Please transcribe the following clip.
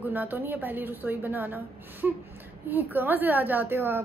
गुनाह तो नहीं है पहली रसोई बनाना? कहाँ से आ जाते हो आप?